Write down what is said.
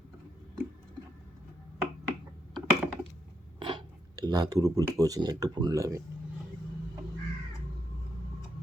எல்லாம் துரு பிடிச்சி போச்சு நெட்டு ஃபுல்லாகவே.